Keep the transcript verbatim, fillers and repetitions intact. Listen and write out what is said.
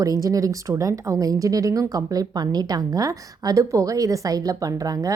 ஒரு engineering student. அவங்க இன்ஜினியரிங்கும் complete பண்ணிட்டாங்க. அது போக இதை சைடில் பண்ணுறாங்க.